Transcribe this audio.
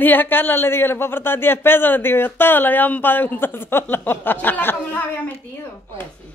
Y a Carla le digo, le puedo prestar 10 pesos, le digo yo, todo le habían pagado un solo. Chula, ¿cómo los había metido? Pues sí.